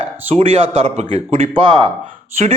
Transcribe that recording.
சூர்யா தரப்புக்கு, குறிப்பாக ஸ்டுடியோ.